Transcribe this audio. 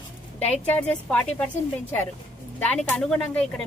Diet charges 40% పెంచారు. దానికి అనుగుణంగా ఇక్కడ.